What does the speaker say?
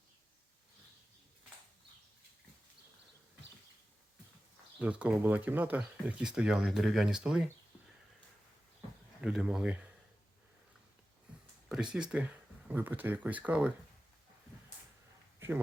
Додаткова була кімната, в якій стояли дерев'яні столи. Люди могли присісти, випити якоїсь кави. Чи